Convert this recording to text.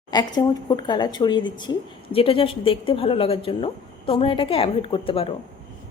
1 চামচ food colour ছড়িয়ে দিচ্ছি, যেটা জাস্ট দেখতে ভালো লাগার জন্য। তোমরা এটাকে অ্যাভয়েড করতে পারো।